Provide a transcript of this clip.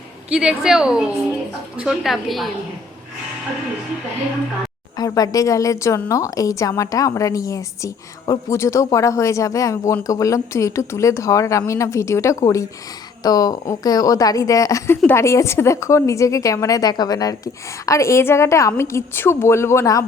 কি দেখছে ও? ছোটা ভীম। আর বার্থডে গার্লের জন্য এই জামাটা আমরা নিয়ে এসেছি। ওর পুজোতেও পরা হয়ে যাবে। আমি বোনকে বললাম তুই একটু তুলে ধর, আমি না ভিডিওটা করি। তো ওকে ও দাঁড়িয়ে আছে দেখো, নিজেকে ক্যামেরায় দেখাবে না আর কি। আর এই জায়গাটা আমি কিচ্ছু বলবো না।